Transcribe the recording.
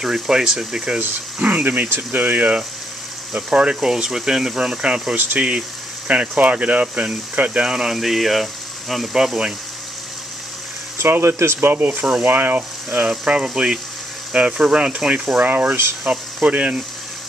To replace it because the particles within the vermicompost tea kind of clog it up and cut down on the bubbling. So I'll let this bubble for a while, probably for around 24 hours. I'll put in